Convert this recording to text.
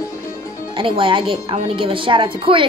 Anyway, I want to give a shout out to Corey.